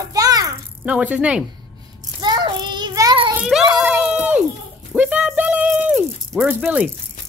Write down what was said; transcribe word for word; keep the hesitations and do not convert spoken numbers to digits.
No, what's his name? Billy, Billy, Billy! We found Billy! Where's Billy?